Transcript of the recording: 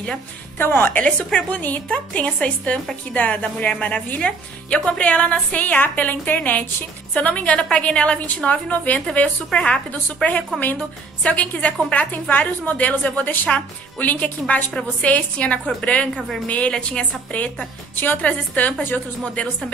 Então, ó, ela é super bonita, tem essa estampa aqui da Mulher Maravilha. E eu comprei ela na C&A pela internet. Se eu não me engano, eu paguei nela R$ 29,90, veio super rápido, super recomendo. Se alguém quiser comprar, tem vários modelos, eu vou deixar o link aqui embaixo pra vocês. Tinha na cor branca, vermelha, tinha essa preta, tinha outras estampas de outros modelos também.